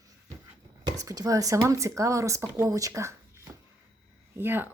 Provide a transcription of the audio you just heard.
Сподіваюся, вам цікава розпаковочка. Я